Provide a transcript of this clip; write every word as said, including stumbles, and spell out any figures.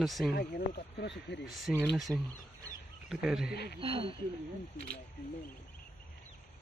Sing, sing, sing. Look at it.